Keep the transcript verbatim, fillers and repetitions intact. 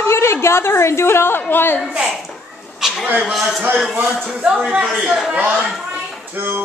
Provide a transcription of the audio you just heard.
You together and do it all at once. Wait, when I tell you one, two, three, breathe. One, two.